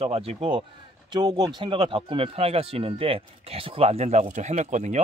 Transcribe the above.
가지고 조금 생각을 바꾸면 편하게 할 수 있는데 계속 그거 안 된다고 좀 헤맸거든요.